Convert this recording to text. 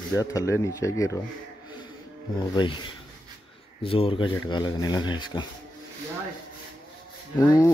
गया थल्ले नीचे गिर रहा। ओ भाई, जोर का झटका लगने लगा इसका।